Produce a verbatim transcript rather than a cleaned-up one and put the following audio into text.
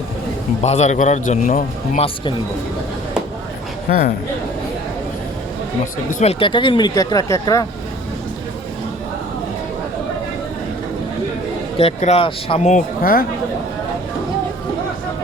বাজার করার জন্য মাছ কিনবো। হ্যাঁ, মাছ কিনবো। ইসমাইল, ক্যাকড়া কিনবি? ক্যাকড়া, ক্যাকড়া, ক্যাকড়া, শামুক। হ্যাঁ।